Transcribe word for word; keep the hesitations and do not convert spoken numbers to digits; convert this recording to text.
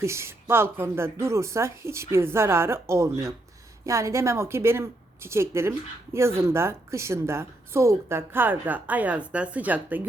Kış balkonda durursa hiçbir zararı olmuyor. Yani demem o ki benim çiçeklerim yazında, kışında, soğukta, karda, ayazda, sıcakta.